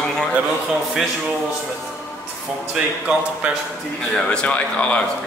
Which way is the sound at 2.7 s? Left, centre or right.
Centre.